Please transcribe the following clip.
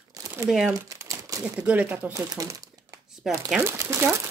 Och det är jättegulligt att de ser ut som spöken, tycker jag.